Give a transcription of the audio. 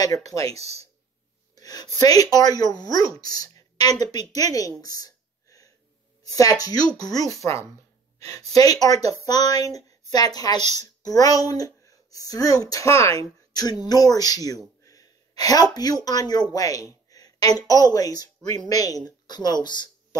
Better place. They are your roots and the beginnings that you grew from. They are the vine that has grown through time to nourish you, help you on your way, and always remain close.